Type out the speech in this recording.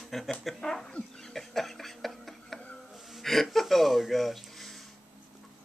Oh gosh.